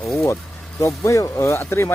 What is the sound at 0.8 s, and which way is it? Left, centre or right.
Speech, left.